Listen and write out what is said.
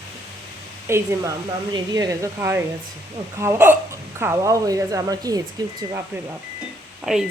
এই যে মাম মাম রেডি হয়ে গেছে, খাওয়া হয়ে গেছে, ওর খাওয়াও হয়ে গেছে। আমার কি হেঁচকি উঠছে, বাপরে বাপ। আর এই।